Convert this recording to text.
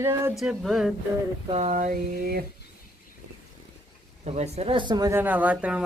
રાજ ભદ્રકાઈ. તો ભાઈ, સરસ મજાના વાતાવરણમાં.